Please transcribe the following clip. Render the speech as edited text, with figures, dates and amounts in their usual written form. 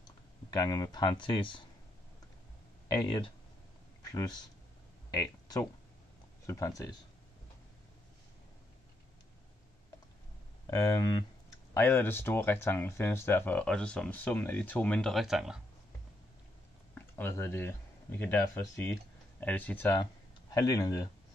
Gange med parentes A1 plus A2, slut parentes. Arealet af det store rektangel findes derfor også som summen af de to mindre rektangler. Og hvad hedder det? Vi kan derfor sige, at hvis vi tager halvdelen af det,